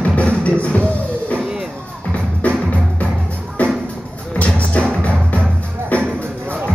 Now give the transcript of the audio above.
Yeah.